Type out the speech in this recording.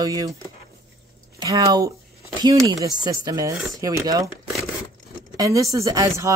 You how puny this system is. Here we go. And this is as high.